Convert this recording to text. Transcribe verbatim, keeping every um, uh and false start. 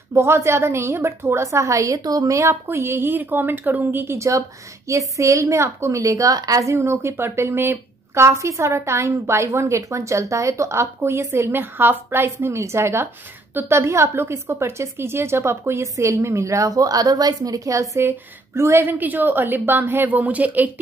बहुत ज्यादा नहीं है बट थोड़ा सा हाई है। तो मैं आपको यही रिकमेंड करूंगी कि जब ये सेल में आपको मिलेगा, as you know कि पर्पल में काफी सारा time buy one get one चलता है, तो आपको ये सेल में हाफ प्राइस में मिल जाएगा। तो तभी आप लोग इसको परचेस कीजिए जब आपको ये सेल में मिल रहा हो। अदरवाइज मेरे ख्याल से ब्लू हेवन की जो लिप बाम है वो मुझे अस्सी।